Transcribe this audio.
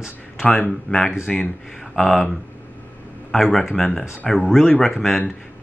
Time Magazine. I recommend this. I really recommend.